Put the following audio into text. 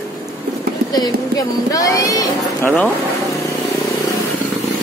Tìm giùm đi. Alo.